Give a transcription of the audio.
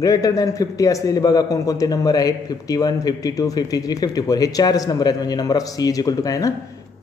Greater than 50 असलेले बघा कोणकोणते नंबर आहेत? 51, 52, 53, 54, हे चारच नंबर आहेत. म्हणजे number of C is equal to काय ना?